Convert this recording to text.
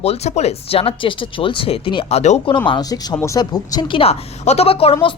বলছে পুলিশ। জানার চেষ্টা চলছে তিনি আদৌ কোনো মানসিক সমস্যায় ভুগছেন কিনা অথবা কর্ম।